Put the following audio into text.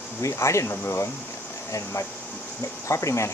I didn't remove them, and my property man.